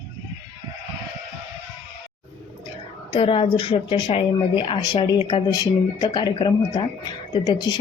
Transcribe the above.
तर आज ऋषभच्या शाळेमध्ये आषाढी एकादशीनिमित्त कार्यक्रम होता, तर त्याची.